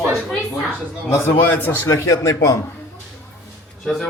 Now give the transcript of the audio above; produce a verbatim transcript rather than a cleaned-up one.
Називається "Шляхетний пан". Сейчас я.